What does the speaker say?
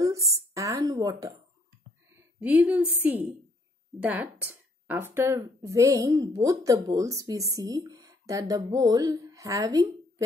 And water. We will see that after weighing both the bowls, we see that the bowl having